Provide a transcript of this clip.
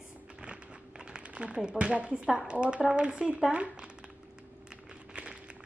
Ok, pues ya aquí está otra bolsita.